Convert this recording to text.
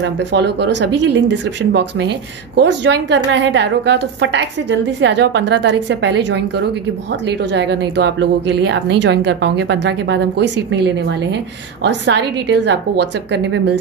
पे फॉलो करो, सभी की link description box में है। कोर्स ज्वाइन करना है टैरो का तो फटाक से जल्दी से आ जाओ, 15 तारीख से पहले ज्वाइन करो क्योंकि बहुत लेट हो जाएगा नहीं तो आप लोगों के लिए, आप नहीं ज्वाइन कर पाओगे। 15 के बाद हम कोई सीट नहीं लेने वाले हैं और सारी डिटेल्स आपको व्हाट्सएप करने पे मिल।